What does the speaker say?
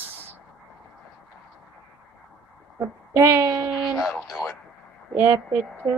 Then That'll do it. Yep, it.